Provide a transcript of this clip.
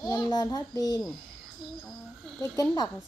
Nhanh lên hết pin. Cái kính đọc.